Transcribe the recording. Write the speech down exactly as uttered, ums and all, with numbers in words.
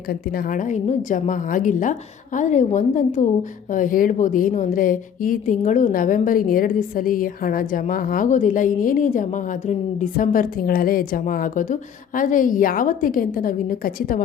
ಕಂತಿನ ಹಣ ಇನ್ನೂ ಜಮಾ ಆಗಿಲ್ಲ. ಆದರೆ ಒಂದಂತೂ ಹೇಳ್ಬೋದು, ಏನು ಅಂದರೆ ಈ ತಿಂಗಳು ನವೆಂಬರ್ ಇನ್ನು ಎರಡು ದಿವಸದಲ್ಲಿ ಹಣ ಜಮಾ ಆಗೋದಿಲ್ಲ. ಇನ್ನೇನೇ ಜಮಾ ಆದರೂ ಡಿಸೆಂಬರ್ ತಿಂಗಳಲ್ಲೇ ಜಮಾ ಆಗೋದು. ಆದರೆ ಯಾವತ್ತಿಗೆ ಅಂತ ನಾವಿನ್ನೂ ಖಚಿತವಾಗಿ.